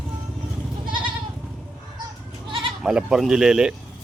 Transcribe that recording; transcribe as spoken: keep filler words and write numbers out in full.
മലപ്പുറം ജില്ലയിലെ.